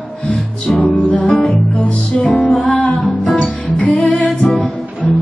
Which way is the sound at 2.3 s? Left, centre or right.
Centre.